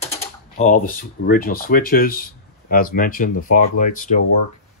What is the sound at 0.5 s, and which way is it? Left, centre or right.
Speech, left.